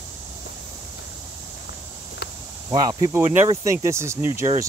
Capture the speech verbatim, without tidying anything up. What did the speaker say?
Wow, people would never think this is New Jersey.